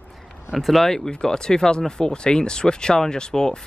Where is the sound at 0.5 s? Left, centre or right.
Centre.